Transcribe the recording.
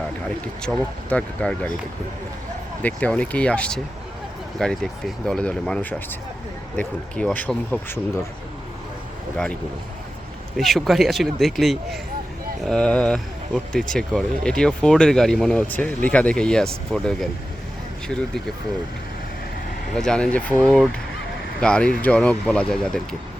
আরেকটি চমৎকার গাড়ি দেখুন, দেখতে অনেকেই আসছে, গাড়ি দেখতে দলে দলে মানুষ আসছে। দেখুন কি অসম্ভব সুন্দর গাড়িগুলো। এইসব গাড়ি আসলে দেখলেই উঠতে ইচ্ছে করে। এটিও ফোর্ডের গাড়ি মনে হচ্ছে, লেখা দেখে। ইয়াস, ফোর্ডের গাড়ি। শুরুর দিকে ফোর্ড, আপনারা জানেন যে ফোর্ড গাড়ির জনক বলা যায় যাদেরকে।